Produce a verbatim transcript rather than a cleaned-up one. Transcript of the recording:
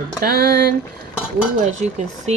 Done. Ooh, as you can see.